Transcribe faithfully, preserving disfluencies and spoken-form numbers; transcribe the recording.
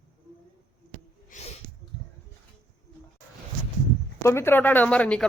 તો મિત્રો, અટાણે અમારે નીકળ.